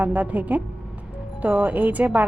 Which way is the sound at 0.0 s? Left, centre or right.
Right.